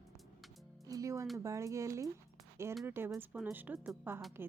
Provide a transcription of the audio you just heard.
ಇಲ್ಲಿ ಒಂದು ಬಾಳಿಗೆಯಲ್ಲಿ 2 ಟೇಬಲ್ ಸ್ಪೂನಷ್ಟು ತುಪ್ಪ ಹಾಕಿ.